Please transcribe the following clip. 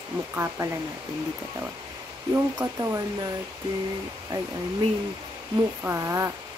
Mukha pala natin, di katawan. Yung katawan natin, ay, I mean, mukha.